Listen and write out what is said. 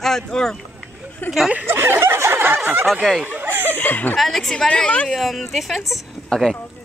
Or. Okay. Alex Ibarra, defense. Okay.